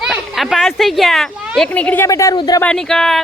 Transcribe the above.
આ પાસ થઈ ગયા. એક નીકળી જા બેટા, રુદ્ર બહાર નીકળ.